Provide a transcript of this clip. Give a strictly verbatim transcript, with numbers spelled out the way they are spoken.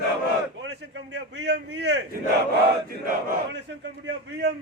Coordination Committee of B M E A. Coordination Committee of B M.